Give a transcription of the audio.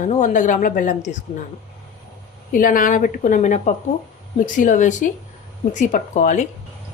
100 గ్రాముల బెల్లం తీసుకున్నాను. ఇలా నానబెట్టుకున్న మినపప్పు మిక్సీలో వేసి మిక్సీ పట్టుకోవాలి.